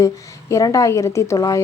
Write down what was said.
2900.